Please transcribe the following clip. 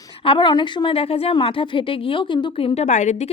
আবার অনেক সময় দেখা যায় মাথা ফেটে গিয়েও কিন্তু ক্রিমটা বাইরের দিকে।